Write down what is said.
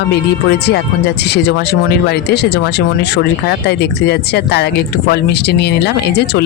বেরিয়ে পড়েছি, এখন যাচ্ছি সেজো মাসিমণির বাড়িতে। সেজো মাসিমণির শরীর খারাপ, তাই দেখতে যাচ্ছি। আর তার আগে একটু ফল মিষ্টি নিয়ে নিলাম। এই যে চলে।